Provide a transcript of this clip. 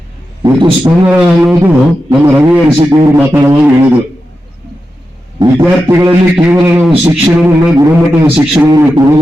ಇವತ್ತು ಸ್ಪಂದನ ಅನ್ನೋದು ನಮ್ಮ ರವಿ ಅರಸಿದ್ದೇವರು ಮಾತಾಡುವಾಗ ಹೇಳಿದ್ರು, ವಿದ್ಯಾರ್ಥಿಗಳಲ್ಲಿ ಕೇವಲ ನಾವು ಶಿಕ್ಷಣವನ್ನ, ಗುಣಮಟ್ಟದ ಶಿಕ್ಷಣವನ್ನು ಕೊಡೋದು.